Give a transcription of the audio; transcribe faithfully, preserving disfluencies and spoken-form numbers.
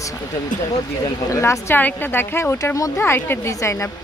লাস্টে আরেকটা দেখায়, ওটার মধ্যে আরেকটা ডিজাইন।